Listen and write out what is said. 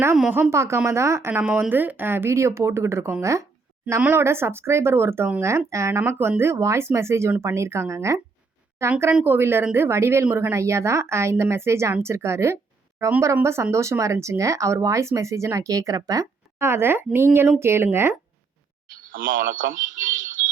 நான் முகம் பார்க்காம தான் நம்ம வந்து வீடியோ போட்டுக்கிட்டு இருக்கோங்க. நம்மளோட சப்ஸ்கிரைபர் ஒருத்தவங்க நமக்கு வந்து வாய்ஸ் மெசேஜ் ஒன்று பண்ணியிருக்காங்கங்க. சங்கரன் கோவிலேருந்து வடிவேல் முருகன் ஐயா தான் இந்த மெசேஜை அனுப்பிச்சிருக்காரு. ரொம்ப ரொம்ப சந்தோஷமாக இருந்துச்சுங்க அவர் வாய்ஸ் மெசேஜை நான் கேட்குறப்ப. அதை நீங்களும் கேளுங்க. அம்மா வணக்கம்.